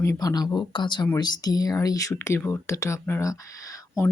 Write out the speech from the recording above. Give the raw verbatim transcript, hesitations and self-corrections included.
আমি বানাবো কাঁচামরিচ দিয়ে। আর এই শুটকির ভর্তাটা আপনারা।